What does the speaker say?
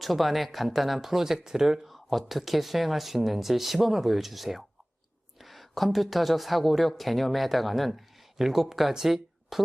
초반에 간단한 프로젝트를 어떻게 수행할 수 있는지 시범을 보여주세요. 컴퓨터적 사고력 개념에 해당하는 7가지.